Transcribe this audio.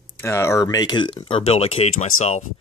or make it or build a cage myself.